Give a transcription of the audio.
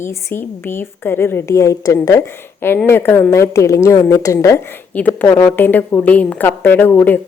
Easy beef കറി ready ആയിട്ടുണ്ട്. എണ്ണയൊക്കെ നന്നായി തെളിഞ്ഞു വന്നിട്ടുണ്ട്. ഇത് പൊറോട്ടേന്റെ കൂടെയും കപ്പയുടെ കൂടെയും.